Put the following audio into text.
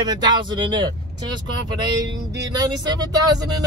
7,000 in there. Terence Crawford ain't did 97,000 in